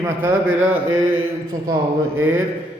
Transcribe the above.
Qiymətə belə 3 otaqlı ev.